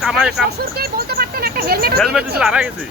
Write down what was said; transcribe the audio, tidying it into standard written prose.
কামাই কাম। শ্বশুরকেই বলতে পারতেন একটা হেলমেট। হেলমেট দিছিল, হারাই গেছে।